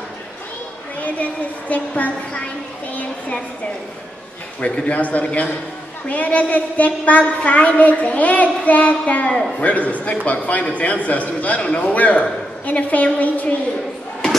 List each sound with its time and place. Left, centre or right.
0.9 s a woman's voice: left
4.6 s a man's voice: left